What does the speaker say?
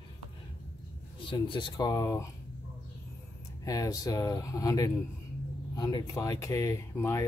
Since this car has 105K mile.